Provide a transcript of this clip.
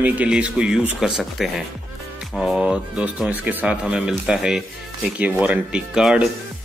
के लिए इसको यूज़ कर सकते हैं। और दोस्तों इसके साथ हमें मिलता है एक ये वारंटी कार्ड।